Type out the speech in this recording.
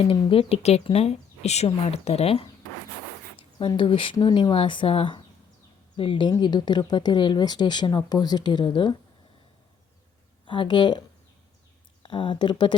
ನಿಮಗೆ ಟಿಕೆಟ್ನ ಇಶ್ಯೂ ಮಾಡ್ತಾರೆ. ಒಂದು ವಿಷ್ಣು ನಿವಾಸ ಬಿಲ್ಡಿಂಗ್ ಇದು, ತಿರುಪತಿ railway station opposite ಇರೋದು. ಹಾಗೆ ತಿರುಪತಿ.